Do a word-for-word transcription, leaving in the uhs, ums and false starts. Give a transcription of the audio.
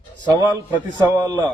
సవాల్ ప్రతి సవాళ్ళ.